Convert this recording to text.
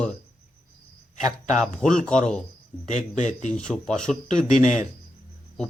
একটা ভুল করো, দেখবে 365 দিনের।